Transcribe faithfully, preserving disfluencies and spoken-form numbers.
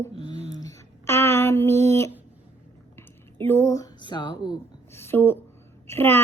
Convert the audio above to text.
อืม อามี ลู สออุ สุ รา